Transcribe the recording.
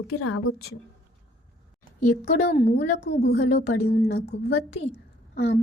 రావచ్చు. ఎక్కడో మూలకు గుహలో పడి ఉన్న కొవ్వొత్తి ఆ.